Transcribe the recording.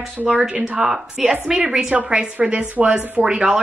Extra large in tops. The estimated retail price for this was $40.